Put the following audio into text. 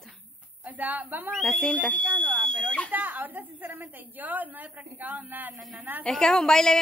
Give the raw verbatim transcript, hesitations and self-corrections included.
O sea, vamos a seguir La cinta. Practicando, ah, pero ahorita, ahorita sinceramente yo no he practicado nada, nada, nada. Es que es un baile bien.